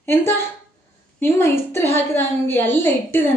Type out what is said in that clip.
ಎಂತ ನಿಮ್ಮ ಇಸ್ತ್ರಿ ಹಾಕಿದ ಅಂಗಿ ಅಲ್ಲೇ ಇಟ್ಟಿದ್ದೇನೆ.